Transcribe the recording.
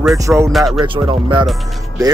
Retro, not retro, it don't matter. The